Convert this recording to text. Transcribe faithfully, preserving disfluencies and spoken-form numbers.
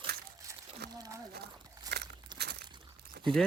ఇదే.